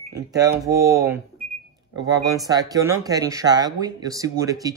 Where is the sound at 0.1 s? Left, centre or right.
Centre.